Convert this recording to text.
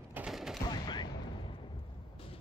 Flashbang.